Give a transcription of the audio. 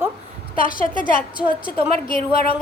তার সাথে যাচ্ছে হচ্ছে তোমার গেরুয়া রঙের।